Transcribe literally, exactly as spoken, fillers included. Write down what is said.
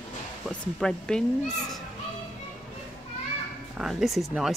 Got some bread bins. And this is nice.